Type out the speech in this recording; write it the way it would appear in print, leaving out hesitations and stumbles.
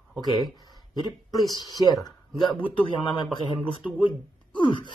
Oke, jadi please share. Nggak butuh yang namanya pakai hand glove tuh gue.